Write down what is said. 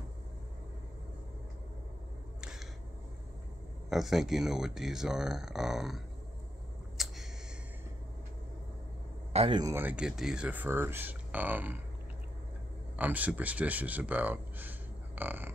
I think you know what these are. I didn't want to get these at first. I'm superstitious about